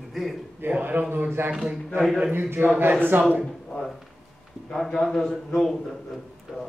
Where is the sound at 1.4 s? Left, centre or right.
Right.